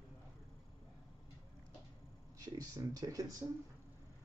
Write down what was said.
Jason Dickinson.